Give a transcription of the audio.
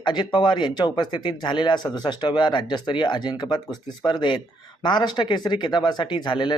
अजित पवार यांच्या उपस्थितीत झालेल्या 67व्या राज्यस्तरीय अजिंक्यपद कुस्ती स्पर्धेत महाराष्ट्र केसरी किताबासाठी झालेल्या.